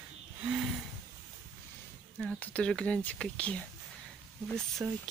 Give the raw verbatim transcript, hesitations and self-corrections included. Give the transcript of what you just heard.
А тут уже гляньте, какие высокие.